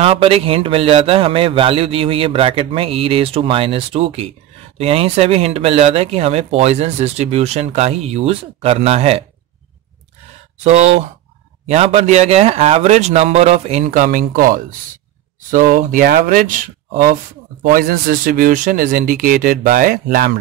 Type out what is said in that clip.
यहाँ पर एक हिंट मिल जाता है हमें, वैल्यू दी हुई है ब्रैकेट में e raise to -2 की, तो यहीं से भी हिंट मिल जाता है कि हमें पॉइजन्स डिस्ट्रीब्यूशन का ही यूज करना है। सो यहाँ पर दिया गया है average number of incoming calls. So the average of Poisson's distribution is indicated by lambda.